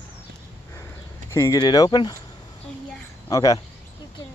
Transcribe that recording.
Can you get it open? Yeah. Okay. You can.